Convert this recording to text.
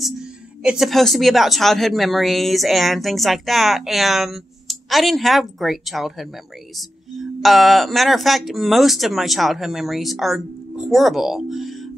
It's supposed to be about childhood memories and things like that. And I didn't have great childhood memories. Matter of fact, most of my childhood memories are horrible.